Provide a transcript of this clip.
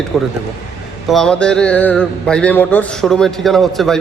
করে দেব। তো আমাদের ভাই ভাই মোটরস শোরুমের ঠিকানা হচ্ছে ভাই।